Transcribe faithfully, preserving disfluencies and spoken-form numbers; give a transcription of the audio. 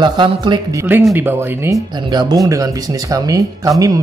Silakan klik di link di bawah ini dan gabung dengan bisnis kami. Kami.